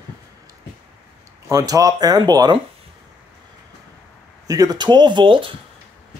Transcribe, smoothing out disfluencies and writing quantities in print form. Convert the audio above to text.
On top and bottom. You get the 12 volt.